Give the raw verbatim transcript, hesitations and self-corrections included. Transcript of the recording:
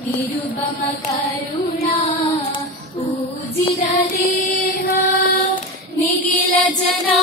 നിരുപമ കരുണാ പൂജിത ദേഹ നിഖില ജന.